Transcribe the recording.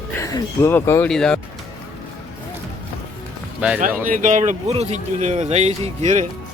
ગોબો કવડી જાવ બહાર જવાનું. તો આપણે પૂરું થઈ ગયું છે, હવે જઈએ છીએ ઘેરે.